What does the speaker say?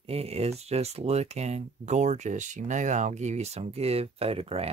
It is just looking gorgeous. You know I'll give you some good photographs.